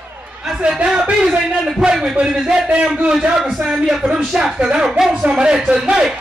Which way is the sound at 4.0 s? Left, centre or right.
Centre.